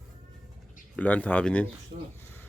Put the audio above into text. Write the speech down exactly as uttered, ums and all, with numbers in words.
Bülent abinin.